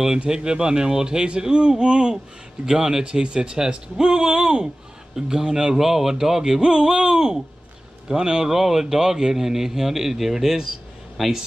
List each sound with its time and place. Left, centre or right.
0.3 s a man's voice: right
2.6 s a man's voice: centre